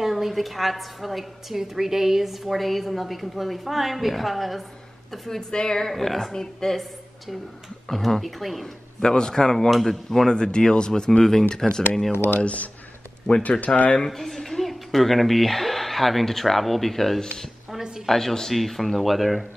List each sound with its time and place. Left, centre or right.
0.0 s a woman's voice: centre
1.6 s a woman's voice: centre
2.4 s a woman's voice: centre
5.5 s speech: left
5.9 s speech: centre
7.9 s a woman's voice: centre
9.0 s speech: left
9.8 s speech: centre
10.2 s speech: left
12.4 s speech: left
14.0 s speech: centre
18.5 s a woman's voice: centre